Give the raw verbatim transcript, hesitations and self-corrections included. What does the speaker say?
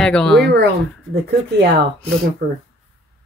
Tag along. We were on the Cookie Isle looking for.